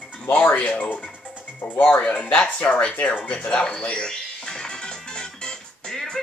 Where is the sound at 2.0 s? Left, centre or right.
Left.